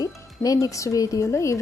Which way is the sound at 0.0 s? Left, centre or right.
Centre.